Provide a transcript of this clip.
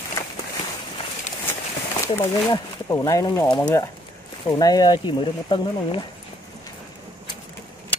Thế mọi người nhá, cái tổ này nó nhỏ mọi người ạ. Tổ này chỉ mới được một tầng thôi mọi người nhá.